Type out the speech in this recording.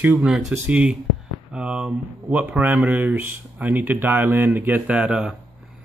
Huebner to see what parameters I need to dial in to get that.